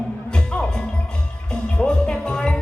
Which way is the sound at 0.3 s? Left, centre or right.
Centre.